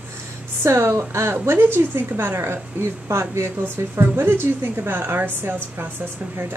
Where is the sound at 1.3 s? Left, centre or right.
Right.